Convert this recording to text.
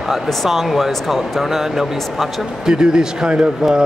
The song was called Dona Nobis Pacem. Do you do these kind of